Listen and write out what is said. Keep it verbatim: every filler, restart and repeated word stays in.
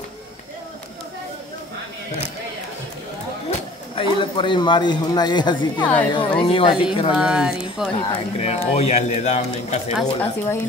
Ahí le por ahí Mari, una hija así que era yo, un hijo así que era yo. Mari, pobrecita Ay, ollas le dan en cacerola. Así, así.